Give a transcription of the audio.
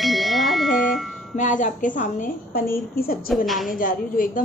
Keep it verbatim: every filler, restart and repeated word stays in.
धन्यवाद है। मैं आज आपके सामने पनीर की सब्जी बनाने जा रही हूँ जो एकदम।